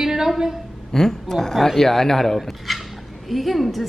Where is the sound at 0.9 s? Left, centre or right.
Centre.